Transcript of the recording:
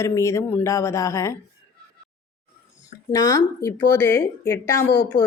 மீதும் உண்டாவதாக. நாம் இப்போது 8ஆம் வகுப்பு.